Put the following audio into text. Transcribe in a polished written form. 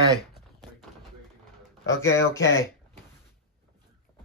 Okay.